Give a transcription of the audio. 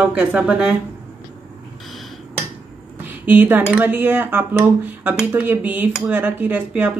कैसा बना है। ईद आने वाली है, आप लोग अभी तो ये बीफ वगैरह की रेसिपी आप